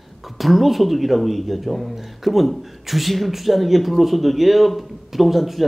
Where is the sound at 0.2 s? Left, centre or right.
Centre.